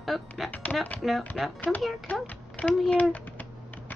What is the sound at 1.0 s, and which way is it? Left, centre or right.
Speech, centre.